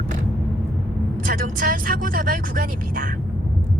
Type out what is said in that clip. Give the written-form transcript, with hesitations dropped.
자동차 사고 다발 구간입니다.